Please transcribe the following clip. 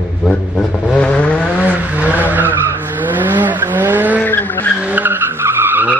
(no speech)